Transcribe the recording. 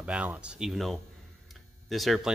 Balance, even though this airplane.